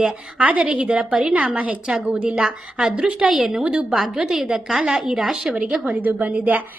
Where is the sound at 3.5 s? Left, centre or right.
Centre.